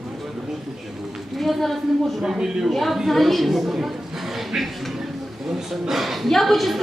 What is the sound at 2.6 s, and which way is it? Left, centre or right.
A woman's voice, centre.